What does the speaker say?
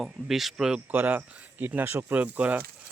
বিষ প্রয়োগ করা, কীটনাশক প্রয়োগ করা।